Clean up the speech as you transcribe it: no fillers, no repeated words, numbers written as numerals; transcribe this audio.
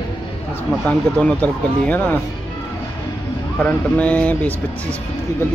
इस मकान के दोनों तरफ गली है ना, फ्रंट में 20-25 फुट की गली।